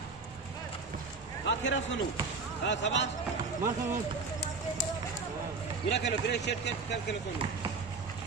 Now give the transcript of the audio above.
हाँ खेलो सोनू, हाँ शाबाश, पूरा खेलो, फिर सेट खेल खेलो सोनू।